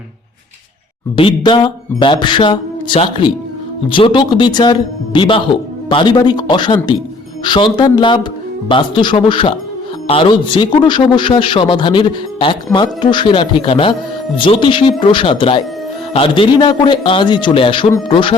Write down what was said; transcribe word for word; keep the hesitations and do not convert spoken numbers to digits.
বিদ্যা, ব্যবসা, চাকরি, জটক বিচার, বিবাহ, পারিবারিক অশান্তি, সন্তান লাভ, বাস্তু সমস্যা, আরও যে কোনো সমস্যার সমাধানের একমাত্র সেরা ঠিকানা জ্যোতিষী প্রসাদ রায়। আর দেরি না করে আজই চলে আসুন প্রসাদ।